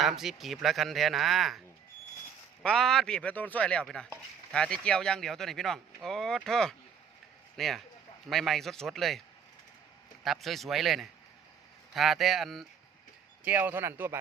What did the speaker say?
30 กีบละคันแทนา ปาด พี่ไปต้นซอยแล้วพี่นะ ถ่าแต่แจ่วอย่างเดียวตัวนี้พี่น้อง โอ้โธ่ เนี่ย ใหม่ๆ สดๆ เลย ตับสวยๆ เลยเนี่ย ถ่าแต่อันแจ่วเท่านั้นตัวบาด